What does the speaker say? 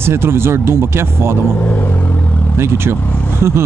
Esse retrovisor Dumbo aqui é foda, mano. Thank you, tio.